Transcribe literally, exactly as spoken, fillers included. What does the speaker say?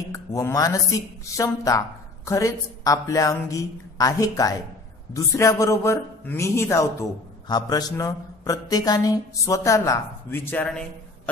व मानसिक क्षमता खरेच आपल्या अंगी आहे काय? दुसऱ्याबरोबर मीही धावतो, हा प्रश्न प्रत्येकाने स्वतःला विचारणे.